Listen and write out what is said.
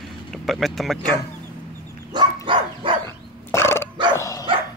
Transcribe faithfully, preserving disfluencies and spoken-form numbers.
Dapat mata makan.